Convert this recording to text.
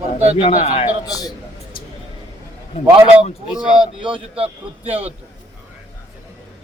ಬರ್ತಾ ಇದ್ದಂಥ ಸಂದರ್ಭದಲ್ಲಿ ಬಹಳ ಪೂರ್ವ ನಿಯೋಜಿತ ಕೃತ್ಯ ಇವತ್ತು.